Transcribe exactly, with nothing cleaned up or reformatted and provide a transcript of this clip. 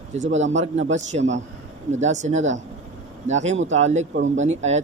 چې زه به د مرګ نه بچ شم، نو داسې نه ده. د هغې متعلق په ړومبني آیت.